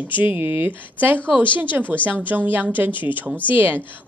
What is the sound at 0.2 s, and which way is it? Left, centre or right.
A woman's voice, right.